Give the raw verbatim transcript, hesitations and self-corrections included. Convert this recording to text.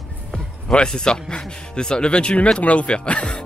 Ouais, c'est ça. C'est ça. Le vingt-huit millimètres, on me l'a offert.